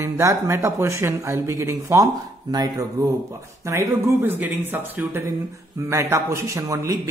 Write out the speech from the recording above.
In that meta position, I'll be getting form nitro group. The nitro group is getting substituted in meta position only.